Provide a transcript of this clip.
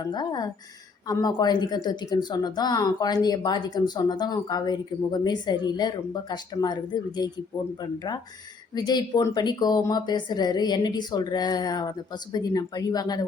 அம்மா குழந்தைக்கும் தொத்திக்குன்னு சொன்னதும், குழந்தைய பாதிக்குன்னு சொன்னதும் காவேரிக்கு முகமே சரியில்லை, ரொம்ப கஷ்டமாக இருக்குது. விஜய்க்கு ஃபோன் பண்ணுறா. விஜய் ஃபோன் பண்ணி கோவமாக பேசுகிறாரு. என்னடி சொல்கிற, அந்த பசுபதி நான் பழி வாங்காத.